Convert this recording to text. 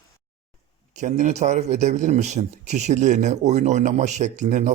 Kendini tarif edebilir misin? Kişiliğini, oyun oynama şeklini.